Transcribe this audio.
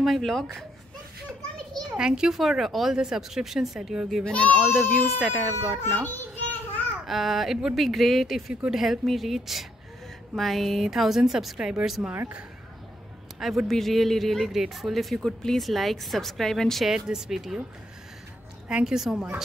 My vlog. Thank you for all the subscriptions that you have given and all the views that I have got now. It would be great if you could help me reach my 1000 subscribers mark. I would be really, really grateful if you could please like, subscribe and share this video. Thank you so much.